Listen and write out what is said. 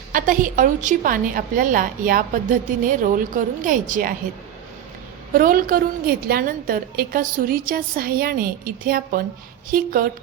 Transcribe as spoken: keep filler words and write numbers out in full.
आता ही अळूची पाने आपल्याला या पद्धतीने रोल करून घ्यायची आहेत. रोल करून घेतल्यानंतर एका सुरीच्या सहाय्याने इथे आपण ही कट.